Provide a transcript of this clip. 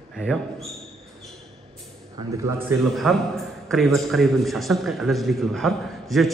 هيا عندك l'accès للبحر قريبه تقريبا مش 10 دقائق على رجليك البحر. جات.